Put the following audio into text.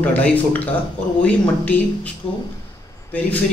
2.5 foot का, और वही मट्टी उसको पेरीफेरी।